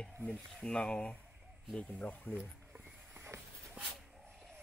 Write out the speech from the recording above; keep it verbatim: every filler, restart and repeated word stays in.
មានស្នោលាយចម្រុះគ្នា។